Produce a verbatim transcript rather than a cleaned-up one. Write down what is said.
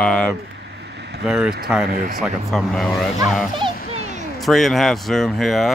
Very tiny. It's like a thumbnail right now. Three and a half zoom here.